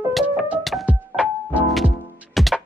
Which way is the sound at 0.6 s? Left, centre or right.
Centre.